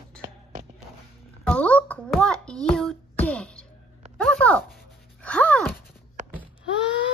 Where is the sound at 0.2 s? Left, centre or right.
Right.